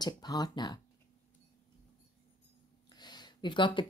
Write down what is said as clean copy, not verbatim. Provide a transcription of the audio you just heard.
Partner. We've got the